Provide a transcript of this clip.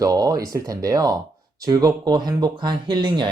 있을 텐데요. 즐겁고 행복한 힐링 여행.